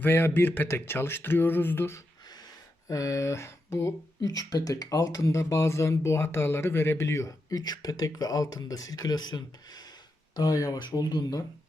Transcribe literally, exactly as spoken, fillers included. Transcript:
Veya bir petek çalıştırıyoruzdur. Ee, bu üç petek altında bazen bu hataları verebiliyor. üç petek ve altında sirkülasyon daha yavaş olduğundan.